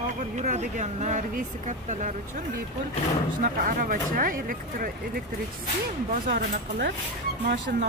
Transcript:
Og'ir yuradiganlar, вес i kattalar uchun bepul shunaqa aravacha электрический bozorini qilib, moshina.